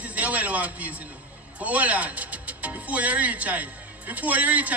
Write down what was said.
Is your well one piece, you know. But hold on. Before you reach it. Before you reach.